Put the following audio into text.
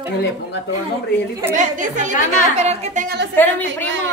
Que le ponga todo el nombre y el Dice Lito que va a esperar que tenga los Pero mi primo.